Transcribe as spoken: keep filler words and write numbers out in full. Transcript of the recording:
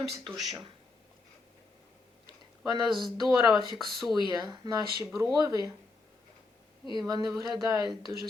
Тушшю. Вона здорово фіксує наші брові, і вони виглядають дуже.